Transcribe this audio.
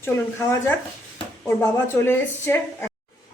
চলুন খাওয়া যাক। ওর বাবা চলে এসছে।